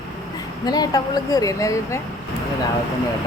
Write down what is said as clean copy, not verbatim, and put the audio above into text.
ഇന്നലെ ഏട്ടാ ഫുള്ള് കയറിയല്ലേ അഭിപ്പേ? രാവിലെ തന്നെ.